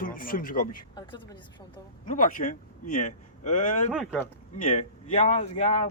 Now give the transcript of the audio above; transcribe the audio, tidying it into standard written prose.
Z czym zrobić? Ale kto to będzie sprzątał? No właśnie, nie. Trójka. Nie, ja.